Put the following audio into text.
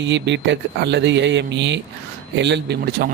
BTech அல்லது AME, LLB முடித்தவங்க.